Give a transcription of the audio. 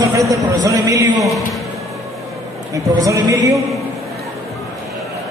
Al frente el profesor Emilio. El profesor Emilio.